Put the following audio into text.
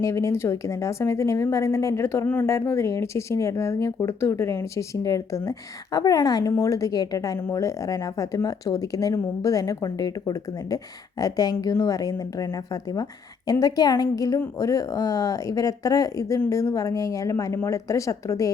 നെവിനെന്ന് ചോദിക്കുന്നുണ്ട്. ആ സമയത്ത് നെവിൻ പറയുന്നുണ്ട്, എന്റെ അടുത്ത് ഒരെണ്ണം ഉണ്ടായിരുന്നു, അത് രേണു ചേച്ചീന്റെ ആയിരുന്നു, അത് ഞാൻ കൊടുത്തു വിട്ടു രേണു ചേച്ചീന്റെ അടുത്തുനിന്ന്. അപ്പോഴാണ് അനുമോൾ ഇത് കേട്ടിട്ട് അനുമോൾ റെന ഫാത്തിമ ചോദിക്കുന്നതിന് മുമ്പ് തന്നെ കൊണ്ടുപോയിട്ട് കൊടുക്കുന്നുണ്ട്. Thank you എന്ന് പറയുന്നുണ്ട് റെന ഫാത്തിമ. എന്തൊക്കെയാണെങ്കിലും ഒരു ഇവരെത്ര ഇതുണ്ട് എന്ന് പറഞ്ഞു കഴിഞ്ഞാലും അനുമോൾ എത്ര ശത്രുത.